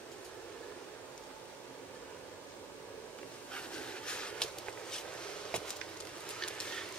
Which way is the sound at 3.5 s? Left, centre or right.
Left.